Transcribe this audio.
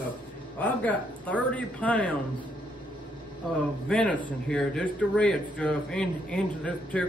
I've got 30 pounds of venison here, just the red stuff, into this particular.